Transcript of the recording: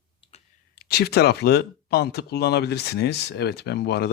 Çift taraflı bantı kullanabilirsiniz. Evet, ben bu arada